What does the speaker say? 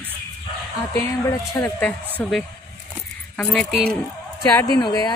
आते हैं, बड़ा अच्छा लगता है सुबह। हमने 3-4 दिन हो गए।